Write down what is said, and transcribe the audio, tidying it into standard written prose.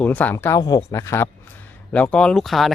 0396 นะครับ แล้วก็ลูกค้า